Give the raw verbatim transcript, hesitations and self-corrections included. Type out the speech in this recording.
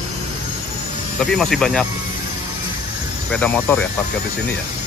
Tapi masih banyak sepeda motor ya parkir di sini ya.